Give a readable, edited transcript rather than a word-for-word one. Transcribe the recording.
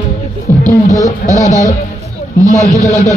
Tinku, another multi-talented.